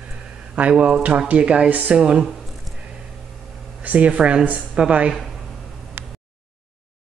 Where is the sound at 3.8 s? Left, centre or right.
Right.